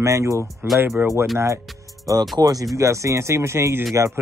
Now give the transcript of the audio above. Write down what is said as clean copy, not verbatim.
Manual labor or whatnot. Of course, if you got a CNC machine, you just got to put